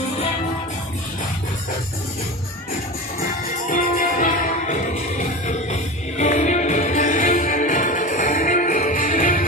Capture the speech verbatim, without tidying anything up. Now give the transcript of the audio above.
(no speech)